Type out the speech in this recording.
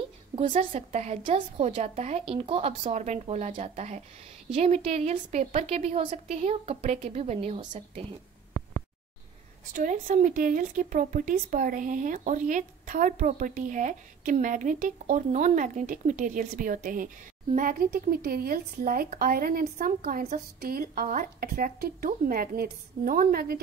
गुजर सकता है, जज्ब हो जाता है, इनको अब्सॉर्बेंट बोला जाता है। ये मटेरियल्स पेपर के भी हो सकते हैं और कपड़े के भी बने हो सकते हैं। स्टूडेंट्स, हम मटेरियल्स की प्रॉपर्टीज़ पढ़ रहे हैं और ये थर्ड प्रॉपर्टी है कि मैग्नेटिक और non magnetic materials भी होते हैं। Magnetic materials like iron and some kinds of steel are attracted to magnets. Non magnetic